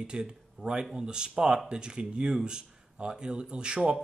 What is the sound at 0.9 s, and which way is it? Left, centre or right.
Speech, right.